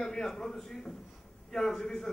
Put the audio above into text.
Μία πρόταση για να ψηφίσετε.